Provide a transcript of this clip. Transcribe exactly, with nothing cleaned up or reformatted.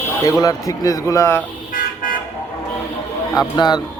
এগুলার থিকনেসগুলা আপনার।